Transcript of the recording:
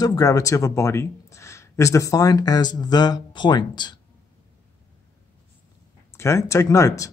Of gravity of a body is defined as the point. Okay, take note.